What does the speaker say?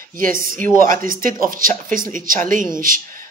Yes, you are at a state of facing a challenge.